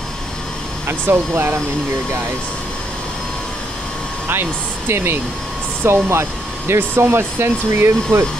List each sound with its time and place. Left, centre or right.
0.8 s speech: right
4.3 s speech: right